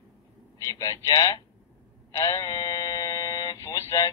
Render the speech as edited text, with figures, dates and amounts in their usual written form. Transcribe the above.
Dibaca anfusakum.